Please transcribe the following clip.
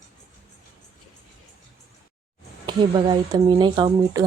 हे बघा, इथं मी नाही का मीठ.